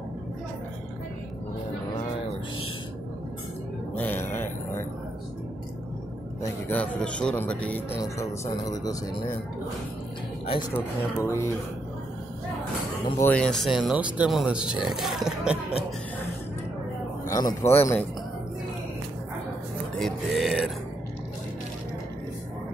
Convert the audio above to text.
Man, all right. Thank you, God, for this food I'm about to eat. Thank you, Father, Son, and Holy Ghost, amen. I still can't believe them boy ain't sending no stimulus check. Unemployment, they dead.